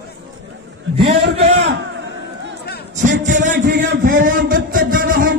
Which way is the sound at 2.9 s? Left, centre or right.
Right.